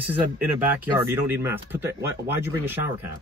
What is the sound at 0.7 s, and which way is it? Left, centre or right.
Speech, centre.